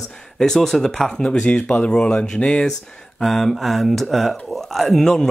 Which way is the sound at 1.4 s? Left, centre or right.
Left.